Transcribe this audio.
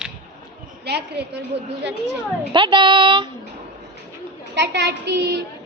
দেখ রে, তোর বন্ধু যাচ্ছে। টাটা। টাটা টি।